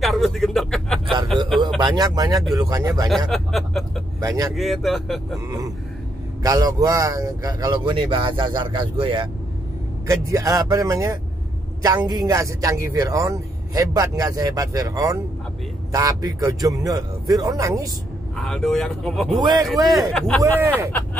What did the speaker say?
Kardus digendok. Banyak banyak julukannya banyak. Banyak. Gitu. Kalau gua nih bahasa sarkas gue ya. Apa namanya? Canggih nggak secanggih Fir'aun, hebat nggak sehebat Fir'aun, tapi kejamnya Fir'aun nangis. Aldo yang ngomong. Gue.